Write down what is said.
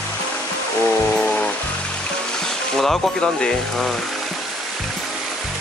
뭔가 나올 것 같기도 한데. 아.